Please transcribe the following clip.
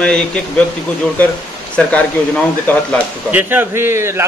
मैं एक एक व्यक्ति को जोड़कर सरकार की योजनाओं के तहत ला चुका हूँ। जैसे अभी।